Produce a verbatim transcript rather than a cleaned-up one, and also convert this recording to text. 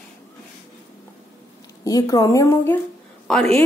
ये क्रोमियम हो गया और एक।